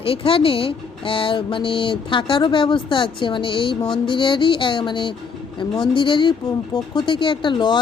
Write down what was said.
এখানে মানে থাকারও ব্যবস্থা আছে, মানে এই মন্দিরেরই পক্ষ থেকে একটা লজ।